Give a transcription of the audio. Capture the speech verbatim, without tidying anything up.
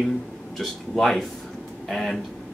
Just life, and.